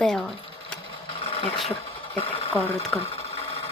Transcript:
Якщо як коротко.